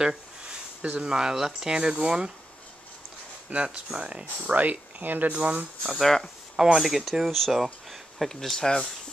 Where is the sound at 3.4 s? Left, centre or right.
Right.